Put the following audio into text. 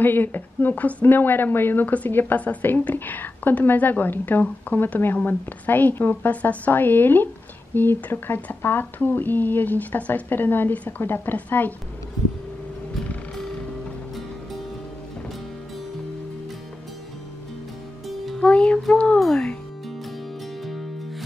Não era mãe, eu não conseguia passar sempre, quanto mais agora. Então, como eu tô me arrumando pra sair, eu vou passar só ele e trocar de sapato, e a gente tá só esperando a Alice acordar pra sair. Oi, amor!